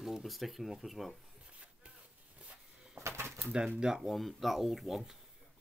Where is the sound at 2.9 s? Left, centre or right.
Right.